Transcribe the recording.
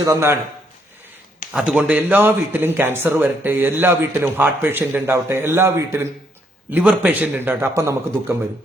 തന്നാണ്. അതുകൊണ്ട് എല്ലാ വീട്ടിലും ക്യാൻസർ വരട്ടെ, എല്ലാ വീട്ടിലും ഹാർട്ട് പേഷ്യന്റ് ഉണ്ടാവട്ടെ, എല്ലാ വീട്ടിലും ലിവർ പേഷ്യന്റ് ഉണ്ടാവട്ടെ, അപ്പം നമുക്ക് ദുഃഖം വരും.